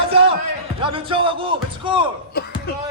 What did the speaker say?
가자! 야, 매치하고 매치콜!